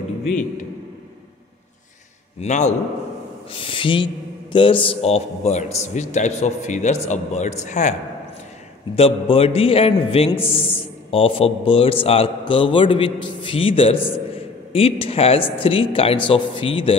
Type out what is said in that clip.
Weight. Now, feathers of birds. Which types of feathers of birds have? The body and wings of a birds are covered with feathers. It has three kinds of feathers.